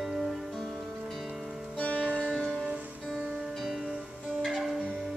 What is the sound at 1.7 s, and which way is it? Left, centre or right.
Music, left.